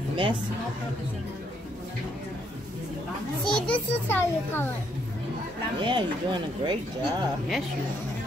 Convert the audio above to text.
Messy. See, this is how you color. Yeah, you're doing a great job. Yes, you are.